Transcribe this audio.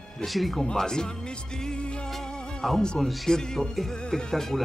De Silicon Valley a un concierto espectacular.